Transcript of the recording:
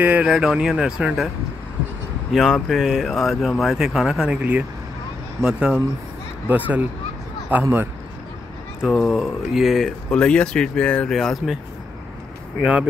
ये red onion restaurant है, यहाँ पे आज हम आए थे खाना खाने के लिए, मतलब बसल अहमर। तो ये उलैया स्ट्रीट पे है रियाज में। यहाँ पे।